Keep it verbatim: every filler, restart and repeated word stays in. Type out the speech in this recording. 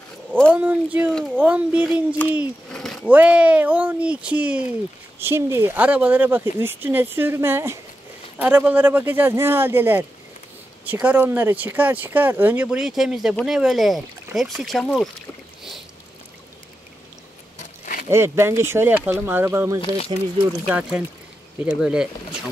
Onuncu, on birinci ve on iki. Şimdi arabalara bakın, üstüne sürme. Arabalara bakacağız ne haldeler. Çıkar onları, çıkar çıkar. Önce burayı temizle. Bu ne böyle? Hepsi çamur. Evet, bence şöyle yapalım. Arabamızı temizliyoruz zaten. Bir de böyle çamur.